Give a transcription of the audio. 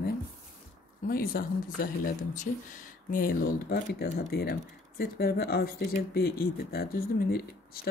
Amma izahını da izah elədim ki, niyə elə oldu? Bax, bir daha deyirəm. Z bərabər A üstəgəl B idi də. Düzdürmü? İndi.